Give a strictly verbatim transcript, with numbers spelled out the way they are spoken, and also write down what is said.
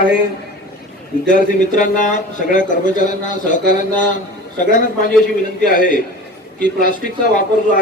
आहे. विद्यार्थी मित्रांना, सगळ्या कर्मचाऱ्यांना, सहकाऱ्यांना, सगळ्यांनाच माझी अशी विनंती आहे की प्लास्टिकचा वापर जो आहे.